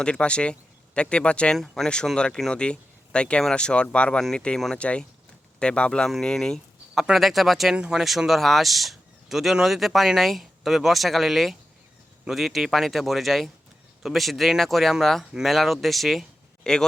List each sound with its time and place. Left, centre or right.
0.0 s speech: centre
1.5 s speech: centre
6.9 s speech: centre
7.8 s speech: centre
8.0 s speech: centre